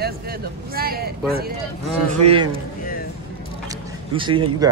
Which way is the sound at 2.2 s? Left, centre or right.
Centre.